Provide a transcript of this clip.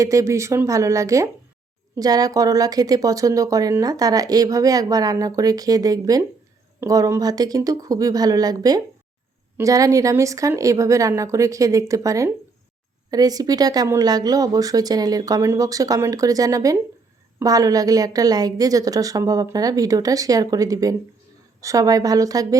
খেতে ভীষণ ভালো লাগে। যারা করলা খেতে পছন্দ করেন না তারা এইভাবে একবার রান্না করে খেয়ে দেখবেন, গরম ভাতে কিন্তু খুবই ভালো লাগবে। যারা নিরামিষ খান এইভাবে রান্না করে খেয়ে দেখতে পারেন। রেসিপিটা কেমন লাগলো অবশ্যই চ্যানেলের কমেন্ট বক্সে কমেন্ট করে জানাবেন। ভালো লাগলে একটা লাইক দিয়ে যতটা সম্ভব আপনারা ভিডিওটা শেয়ার করে দিবেন। সবাই ভালো থাকবেন।